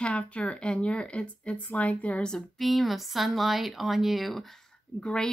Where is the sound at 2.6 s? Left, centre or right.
Centre.